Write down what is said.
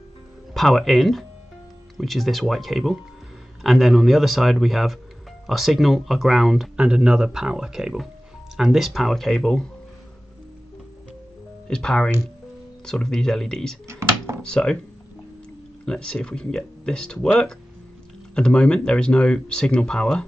Power in, which is this white cable, and then on the other side we have our signal, our ground, and another power cable. And this power cable is powering sort of these LEDs. So let's see if we can get this to work. At the moment there is no signal power.